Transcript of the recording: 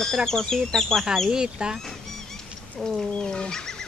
Otra cosita cuajadita o.